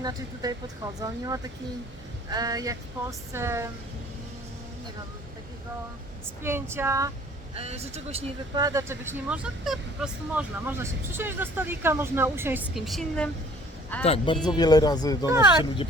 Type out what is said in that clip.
Inaczej tutaj podchodzą. Nie ma takiej, jak w Polsce, nie wiem, takiego spięcia, że czegoś nie wypada, czegoś nie można. Tutaj po prostu można. Można się przysiąść do stolika, można usiąść z kimś innym. Tak, bardzo wiele razy do nas się ludzie